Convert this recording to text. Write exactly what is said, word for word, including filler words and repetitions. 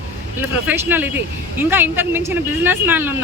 వీళ్ళ ప్రొఫెషనల్ ఇది. ఇంకా ఇంతకు మించిన బిజినెస్ మ్యాన్లు ఉన్నారు.